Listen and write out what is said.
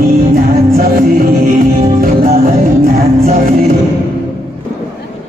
नाच फेरि, ल है नाच फेरि।